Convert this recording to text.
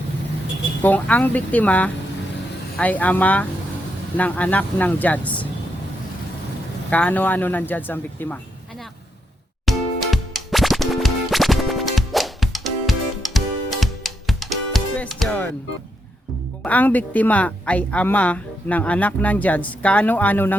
Kung ang biktima ay ama ng anak ng judge, kaano-ano ng judge ang biktima? Anak. Question. Kung ang biktima ay ama ng anak ng judge, kaano-ano ng